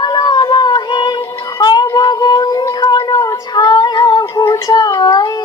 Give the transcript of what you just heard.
বহে অবগুণ্ঠন ছায়া ঘুচায়।